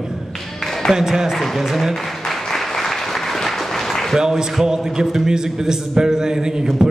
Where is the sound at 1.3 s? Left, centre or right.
Centre.